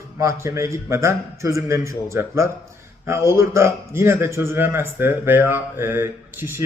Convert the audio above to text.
Mahkemeye gitmeden çözümlemiş olacaklar. Olur da yine de çözülemezse veya kişi